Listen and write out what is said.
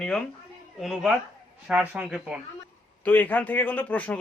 নিয়ম, অনুবাদ, সারসংক্ষেপণ। তো এখান থেকে কিন্তু প্রশ্ন।